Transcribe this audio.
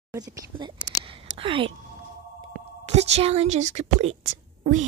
For the people that... Alright. The challenge is complete. We